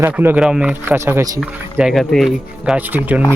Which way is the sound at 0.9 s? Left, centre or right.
Right.